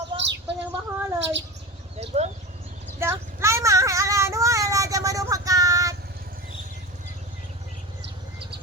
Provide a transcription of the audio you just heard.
มันยังบ่ห่อเลย ไปเบิ้ง เดี๋ยวไล่หมาให้อะไรด้วยอะไรจะมาดูผักกาด